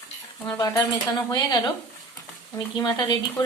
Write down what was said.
আমার বাটার মেশানো হয়ে গেল। আমি কিমাটা রেডি করে।